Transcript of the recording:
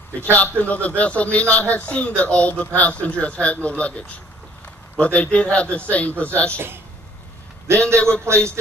The captain of the vessel may not have seen that all the passengers had no luggage, but they did have the same possession. Then they were placed